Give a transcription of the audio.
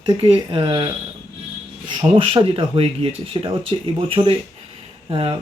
থেকে সমস্যা যেটা হয়ে গিয়েছে সেটা হচ্ছে এবছরে।